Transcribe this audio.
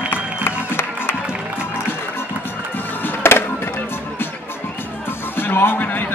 Wille v'r ouch ein